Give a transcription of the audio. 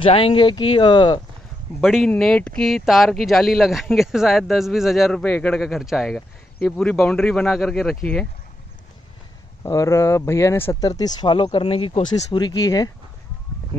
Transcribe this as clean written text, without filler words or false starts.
जाएंगे कि बड़ी नेट की तार की जाली लगाएंगे तो शायद 10-20 हज़ार रुपये एकड़ का खर्चा आएगा। ये पूरी बाउंड्री बना करके रखी है और भैया ने 70-30 फॉलो करने की कोशिश पूरी की है।